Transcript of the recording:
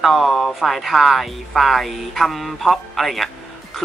ต่อฝ่ายถ่ายฝ่ายทำพ็อปอะไรอย่างเงี้ย